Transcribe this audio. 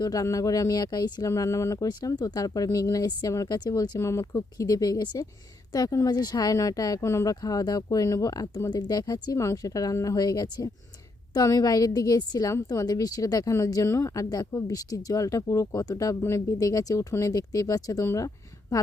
তো রান্নাঘরে আমি একাই ছিলাম, রান্নাবান্না করেছিলাম। তো তারপরে মেঘনা এসছে আমার কাছে, বলছে মামার খুব খিদে পেয়ে গেছে। তো এখন বাজে 9:30, এখন আমরা খাওয়া দাওয়া করে নেবো। আর তোমাদের দেখাচ্ছি মাংসটা রান্না হয়ে গেছে। তো আমি বাইরের দিকে এসেছিলাম তোমাদের বৃষ্টিটা দেখানোর জন্য। আর দেখো বৃষ্টির জলটা পুরো কতটা মানে বেঁধে গেছে উঠোনে, দেখতেই পাচ্ছ তোমরা।